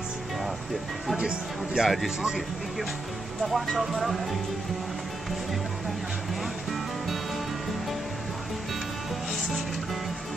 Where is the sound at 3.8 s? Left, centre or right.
Centre.